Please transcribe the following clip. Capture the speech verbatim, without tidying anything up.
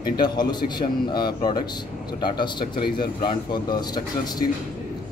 Entire hollow section uh, products. So Tata Structure is our brand for the structural steel.